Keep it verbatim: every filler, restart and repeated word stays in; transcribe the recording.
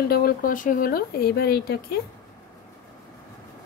Double ক্রশে হলো। এইবার এইটাকে।